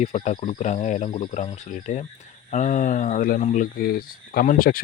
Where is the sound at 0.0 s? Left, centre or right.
Left.